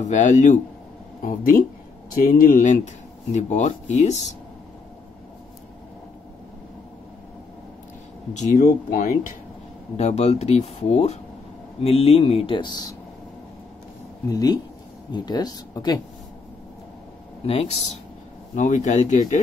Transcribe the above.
Value of the change in length in the bar is 0.334 millimeters. Okay. Next, now we calculated.